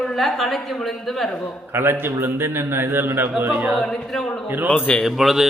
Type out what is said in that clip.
உள்ள களைச்சி விழுந்து வருவோம். களைச்சி விழுந்து என்னென்ன இதெல்லாம் நடக்க? நித்திர கொள்வோம். ஓகே, இப்பொழுது.